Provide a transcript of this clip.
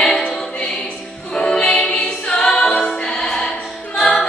Things who made me so sad. Mama.